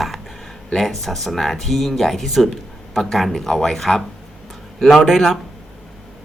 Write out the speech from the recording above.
สตร์ และศาสนาที่ยิ่งใหญ่ที่สุดประการหนึ่งเอาไว้ครับ เราได้รับ